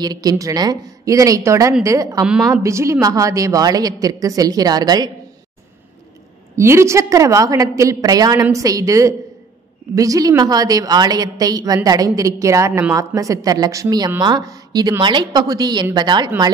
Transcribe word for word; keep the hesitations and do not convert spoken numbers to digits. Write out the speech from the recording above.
இருக்கின்றன. இதனைத் தொடர்ந்து அம்மா பிஜிலி மகாதேவ் ஆலயத்திற்கு செல்கிறார்கள். இருசக்கர வாகனத்தில் பிரயாணம் செய்து பிஜிலி மகாதேவ் ஆலயத்தை வந்தடைந்திருக்கிறார் நம் ஆத்மசித்தர் லக்ஷ்மி அம்மா. இது மலைப்பகுதி என்பதால் மலை.